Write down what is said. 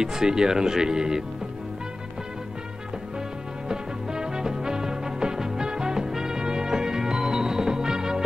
И оранжереи.